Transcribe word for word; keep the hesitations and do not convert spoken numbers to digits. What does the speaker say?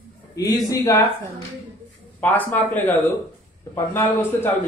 ఈజీగా పాస్ మార్కులే కాదు, పద్నాలుగు వస్తే చాలు.